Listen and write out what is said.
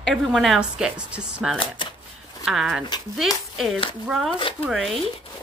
Everyone else gets to smell it. And this is raspberry.